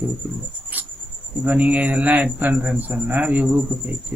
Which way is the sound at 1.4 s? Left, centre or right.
Right.